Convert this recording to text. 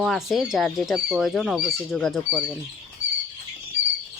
আছে, যার যেটা প্রয়োজন অবশ্যই যোগাযোগ করবেন।